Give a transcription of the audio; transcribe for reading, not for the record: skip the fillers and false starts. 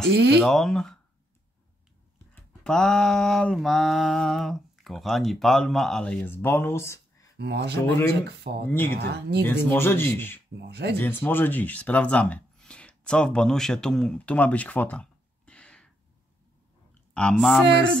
I? Stron. Palma. Kochani, palma, ale jest bonus. Może będzie kwota. Nigdy. Więc może dziś. Może dziś. Więc może dziś. Sprawdzamy. Co w bonusie? Tu ma być kwota. A mamy.